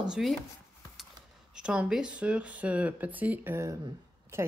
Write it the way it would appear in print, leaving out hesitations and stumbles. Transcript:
Aujourd'hui, je suis tombée sur ce petit cahier.